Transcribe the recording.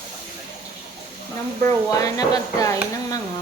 Number 1 na pagkain ng mga